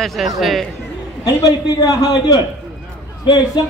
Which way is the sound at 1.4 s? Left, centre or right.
Left.